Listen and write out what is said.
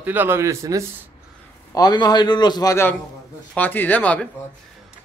Alabilirsiniz. Abime hayırlı uğurlu olsun Fatih abim. Fatih değil mi abim? Fatih.